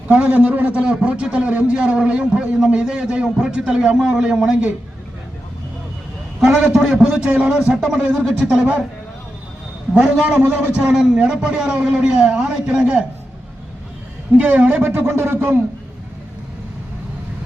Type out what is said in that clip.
கழக நிறுவன தலைவர் புரட்சித் தலைவர் எம்ஜிஆர் அவர்களையும் நம்ம இதய தெய்வம் புரட்சித் தலைவி அம்மா அவர்களையும் வணங்கி, கழகத்துடைய பொதுச் செயலாளர், சட்டமன்ற எதிர்க்கட்சித் தலைவர், வருங்கால முதலமைச்சர் அண்ணன் எடப்பாடியார் அவர்களுடைய ஆணைக்கிணங்க இங்கே நடைபெற்றுக் கொண்டிருக்கும்.